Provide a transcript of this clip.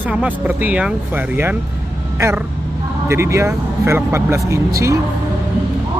Sama seperti yang varian R. Jadi dia velg 14 inci.